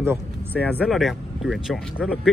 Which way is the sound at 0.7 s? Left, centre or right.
Centre.